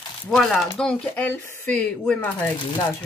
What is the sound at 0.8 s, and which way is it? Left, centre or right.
Speech, left.